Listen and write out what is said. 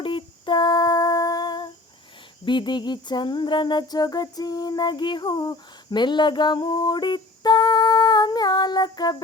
ಮೂಡಿತ್ತ. ಬಿದಿಗಿ ಚಂದ್ರನ ಚೊಗಚಿ ನಗಿಹು ಮೆಲ್ಲಗ ಮೂಡಿತ್ತ ಮ್ಯಾಲಕ.